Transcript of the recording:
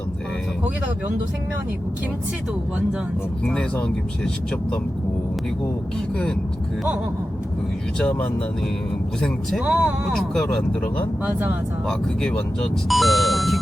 맞아. 거기다가 면도 생면이고 김치도 완전 진짜. 국내산 김치에 직접 담고 그리고 킥은 그 유자 맛 나는 무생채? 고춧가루 안 들어간? 맞아 맞아. 와, 그게 완전 진짜 킥.